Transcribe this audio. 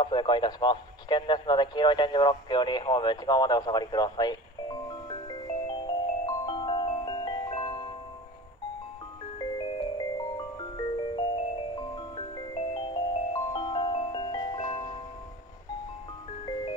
通過いたします。危険ですので黄色い点字ブロックよりホーム内側までお下がりください。